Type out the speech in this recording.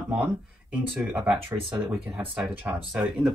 Mon into a battery so that we can have state of charge. So in the